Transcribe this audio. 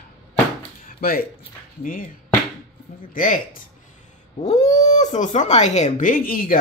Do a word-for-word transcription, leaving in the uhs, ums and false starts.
But, yeah, look at that. Ooh, so somebody had big ego.